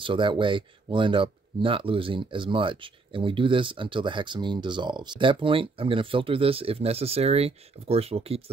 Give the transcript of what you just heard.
So that way we'll end up not losing as much. And we do this until the hexamine dissolves. At that point, I'm going to filter this if necessary. Of course, we'll keep the